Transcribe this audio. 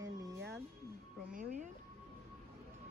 Bromeliad.